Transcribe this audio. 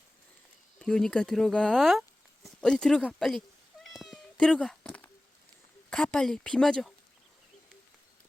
비 오니까 들어가. 어디 들어가, 빨리. 들어가. 가, 빨리. 비 맞아.